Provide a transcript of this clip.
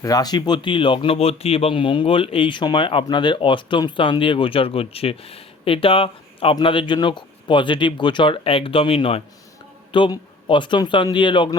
রাশিপতি, লগ্নপতি এবং মঙ্গল এই সময় আপনাদের অষ্টম স্থান দিয়ে গোচর করছে। এটা আপনাদের জন্য পজিটিভ গোচর একদমই নয়। তো অষ্টম স্থান দিয়ে লগ্ন।